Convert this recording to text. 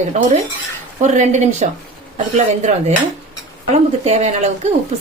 ஒரு 2 நிமிஷம் அதுக்குள்ளே வெந்துடும். அது குழம்புக்கு தேவையான அளவுக்கு உப்பு.